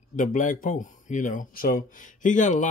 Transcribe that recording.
The Black Poe, you know. So he got a lot.